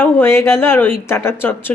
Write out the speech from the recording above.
হয়ে গেল। আর ওই টাটার চচ্চড়ি।